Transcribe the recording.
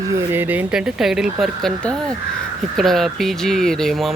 ఇది ఏంటంటే టైడల్ పార్క్ అంతా ఇక్కడ పీజీ ఇది.